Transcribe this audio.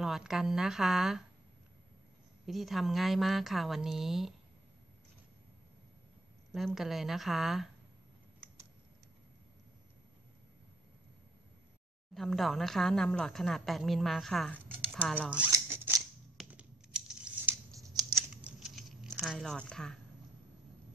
หลอดกันนะคะ วิธีทำง่ายมากค่ะวันนี้ เริ่มกันเลยนะคะ ทำดอกนะคะนำหลอดขนาด8 มิลมาค่ะผ่าหลอด คลายหลอดค่ะ